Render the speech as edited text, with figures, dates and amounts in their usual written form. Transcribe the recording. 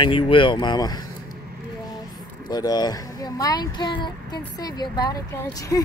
You will, Mama. Yes. But your mind can save your body can't.